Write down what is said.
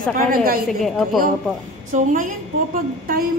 Sakali. Para guided Sige, opo, kayo. Opo. So ngayon po, pag tayo